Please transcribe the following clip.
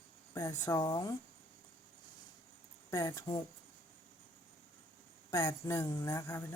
82 86 81 นะคะพี่น้อง